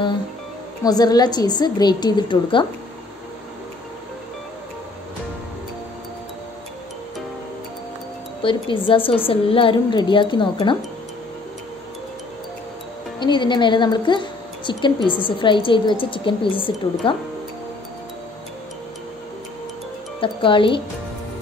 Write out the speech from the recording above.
Mozzarella cheese great ചെയ്തിട്ട് കൊടുക്കാം. ഇപ്പോൾ ഒരു പിസ്സ സോസ് എല്ലാവരും റെഡിയാക്കി നോക്കണം. ഇനി ഇതിന്റെ മേലെ നമ്മൾക്ക് chicken pieces, fry ചെയ്ത് വെച്ച ചിക്കൻ പീസസ് ഇട്ട് കൊടുക്കാം. തക്കാളി,